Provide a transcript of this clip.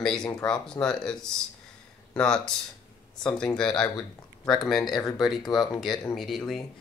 Amazing prop. It's not something that I would recommend everybody go out and get immediately.